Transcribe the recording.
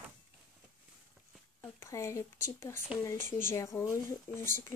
Après, les petits personnels sujet rose, je sais plus.